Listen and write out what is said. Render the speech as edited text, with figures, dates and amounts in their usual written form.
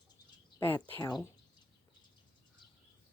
8 แถว